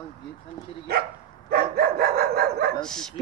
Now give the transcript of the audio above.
Sen içeri gir. Ben.